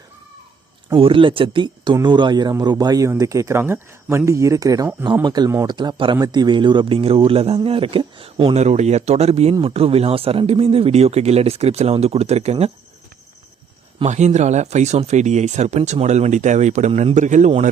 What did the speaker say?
1,90,000 ரூபாயை வந்து கேட்குறாங்க. வண்டி இருக்கிற இடம் நாமக்கல் மாவட்டத்தில் பரமத்தி வேலூர் அப்படிங்கிற ஊரில் தாங்க இருக்குது. ஓனருடைய தொடர்பு எண் மற்றும் விலாசம் ரெண்டுமே இந்த வீடியோக்கு கீழே டிஸ்கிரிப்ஷனில் வந்து கொடுத்துருக்கேங்க. மஹேந்திராவில் 575 DI Sarpanch model வண்டி தேவைப்படும் நண்பர்கள் ஓனர்.